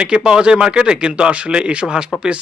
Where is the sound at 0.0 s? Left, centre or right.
Centre.